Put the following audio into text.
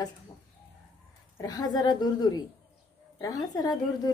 हवा. रहा जरा दूरदुरी, रहा जरा दूरदुरी.